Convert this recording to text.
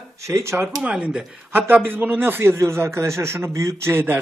Şey çarpım halinde. Hatta biz bunu nasıl yazıyoruz arkadaşlar? Şunu büyük C.